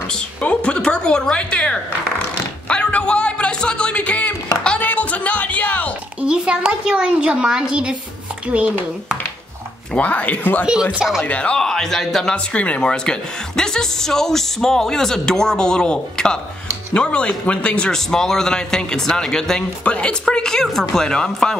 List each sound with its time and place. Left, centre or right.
0.4 s speech: centre
4.6 s music: centre
6.2 s a woman's voice: centre
9.9 s speech: centre
10.7 s a woman's voice: centre
11.2 s speech: centre